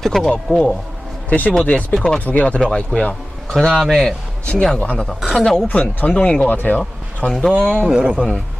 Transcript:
스피커가 없고 대시보드에 스피커가 두 개가 들어가 있고요. 그 다음에 신기한 거 하나 더. 천장 오픈 전동인 것 같아요. 전동 한번 열어봐. 오픈.